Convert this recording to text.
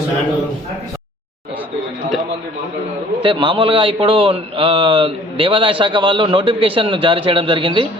అయితే మామూలుగా ఇప్పుడు దేవాదాయ శాఖ వాళ్ళు నోటిఫికేషన్ జారీ చేయడం జరిగింది.